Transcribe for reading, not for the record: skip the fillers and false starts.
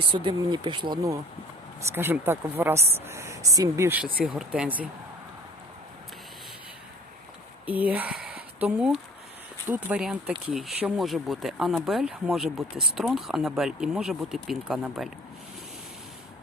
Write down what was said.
Сюди мені пішло, ну, скажімо так, в раз сім більше цих гортензій. І тому тут варіант такий, що може бути Анабель, може бути Стронг Анабель і може бути Пінк Анабель.